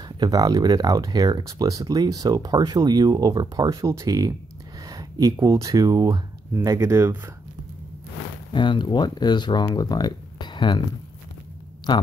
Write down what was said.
Evaluate it out here explicitly. So partial u over partial t equal to negative, and what is wrong with my pen?